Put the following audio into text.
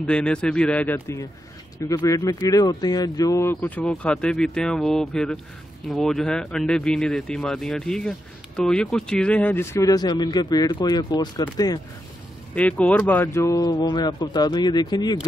देने से भी रह जाती हैं, क्योंकि पेट में कीड़े होते हैं, जो कुछ वो खाते पीते हैं वो फिर वो जो है अंडे भी नहीं देती मादियाँ, ठीक है। तो ये कुछ चीज़ें हैं जिसकी वजह से हम इनके पेट को ये कोर्स करते हैं। एक और बात जो वो मैं आपको बता दूं, ये देखें जी, ये।